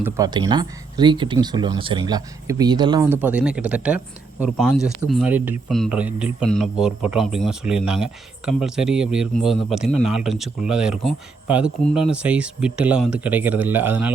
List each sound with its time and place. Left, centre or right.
0.0 s speech: centre